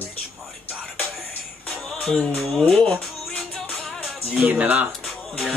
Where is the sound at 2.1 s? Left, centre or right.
Centre.